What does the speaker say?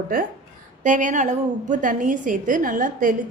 தேவையான அளவு உப்பு தண்ணியும் சேர்த்து நல்லா.